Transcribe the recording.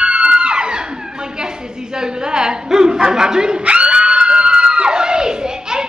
My guess is he's over there. Who, Aladdin? What is it?